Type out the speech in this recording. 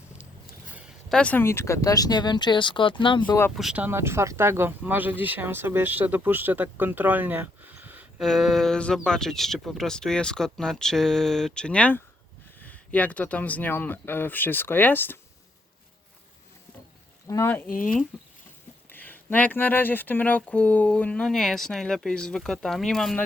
Ta samiczka też nie wiem, czy jest kotna. Była puszczana czwartego. Może dzisiaj ją sobie jeszcze dopuszczę tak kontrolnie. Zobaczyć, czy po prostu jest kotna, czy nie. Jak to tam z nią wszystko jest. No i no jak na razie w tym roku no nie jest najlepiej z wykotami. Mam